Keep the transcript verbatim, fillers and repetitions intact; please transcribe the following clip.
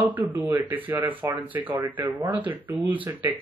How to do it if you're a forensic auditor, what are the tools and techniques.